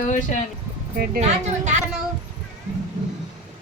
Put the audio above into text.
రెడ్డి. తాను.